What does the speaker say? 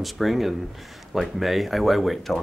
Spring and like May. I wait until